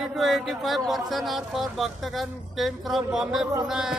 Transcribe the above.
To 85% are for Bhaktagan came from Bombay, Pune.